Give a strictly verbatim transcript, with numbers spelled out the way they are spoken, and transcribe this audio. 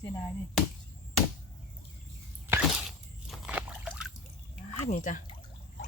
สียดายดิ อ่านี่จ้ะ